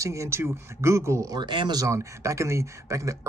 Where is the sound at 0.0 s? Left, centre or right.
Right.